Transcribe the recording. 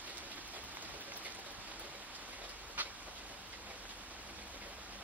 (no speech)